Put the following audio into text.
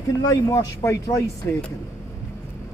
Can lime wash by dry slaking.